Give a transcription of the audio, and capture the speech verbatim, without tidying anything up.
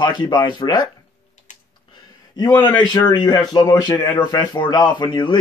Hotkey binds for that. You want to make sure you have slow motion and or fast forward off when you leave.